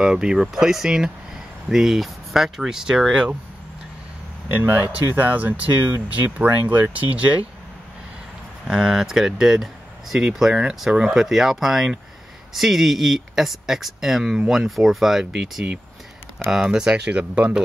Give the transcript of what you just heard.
I'll be replacing the factory stereo in my 2002 Jeep Wrangler TJ. It's got a dead CD player in it, so we're going to put the Alpine CDE SXM145BT. This actually is a bundle.